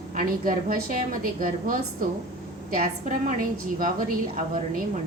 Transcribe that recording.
आणि गर्भाशयामध्ये गर्भ असतो, त्याचप्रमाणे जीवावरील आवरणे.